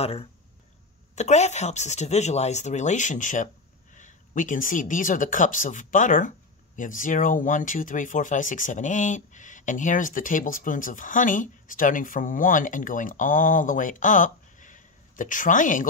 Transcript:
Butter. The graph helps us to visualize the relationship. We can see these are the cups of butter. We have 0, 1, 2, 3, 4, 5, 6, 7, 8. And here's the tablespoons of honey, starting from 1 and going all the way up. The triangle